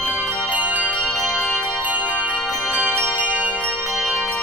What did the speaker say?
(no speech)